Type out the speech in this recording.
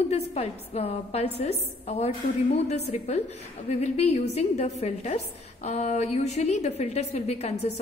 This pulses or to remove this ripple, we will be using the filters. Usually the filters will be consist